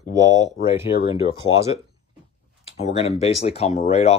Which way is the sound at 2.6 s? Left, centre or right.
Left.